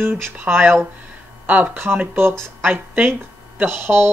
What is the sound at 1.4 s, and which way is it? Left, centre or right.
Speech, right.